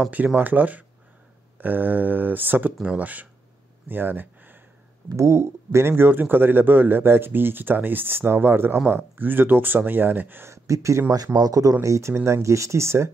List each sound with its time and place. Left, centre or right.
0.4 s speech: right
5.1 s speech: right
10.5 s speech: right
11.3 s speech: right
11.7 s speech: right